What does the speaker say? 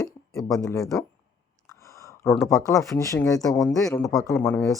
ఇబ్బంది లేదు. రెండు పక్కల ఫినిషింగ్ అయితే ఉంది. రెండు పక్కల మనం.